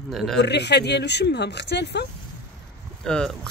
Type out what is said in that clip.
والريحه ديالو شمها مختلفة.